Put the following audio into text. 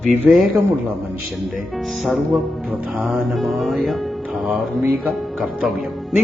വിവേകമുള്ള മനുഷ്യന്റെ സർവപ്രധാനമായ ധാർമ്മിക കർത്തവ്യം.